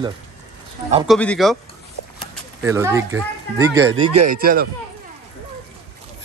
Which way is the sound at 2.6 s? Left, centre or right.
Centre.